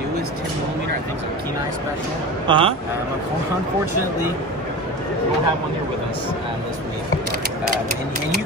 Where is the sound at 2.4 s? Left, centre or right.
Centre.